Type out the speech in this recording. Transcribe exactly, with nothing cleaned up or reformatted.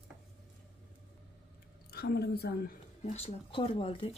Xamirimizni yaxshilab qorib oldik.